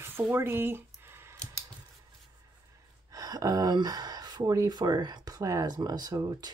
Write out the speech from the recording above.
40 for plasma, so